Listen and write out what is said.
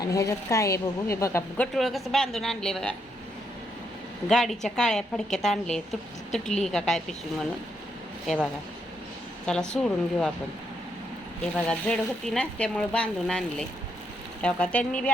आणि ह्याच्यात काय आहे बघू. हे बघा, गटुळं कसं बांधून आणले बघा, गाडीच्या काळ्या फडक्यात आणले. तुटली का काय पिशवी म्हणून. हे बघा, चला सोडून घेऊ आपण. हे बघा, जड होती ना, त्यामुळे बांधून आणले. तेव्हा का त्यांनी बी.